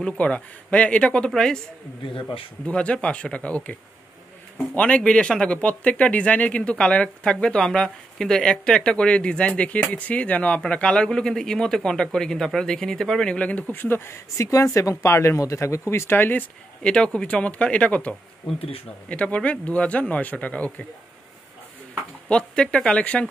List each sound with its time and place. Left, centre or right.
0.0 s speech: left
2.6 s speech: left
4.7 s speech: left
13.4 s speech: left
13.7 s speech: left
16.8 s speech: centre
22.3 s speech: centre